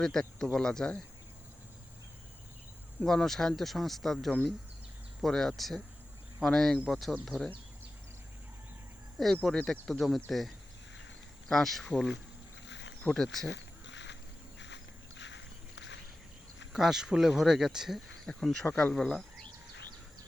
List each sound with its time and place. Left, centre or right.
0.0 s a man's voice: centre
3.1 s speech: centre
9.1 s speech: centre
13.1 s a man's voice: centre
16.7 s speech: centre
18.4 s a man's voice: centre